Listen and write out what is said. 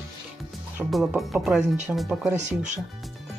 Чтобы было по-праздничному, покрасивше.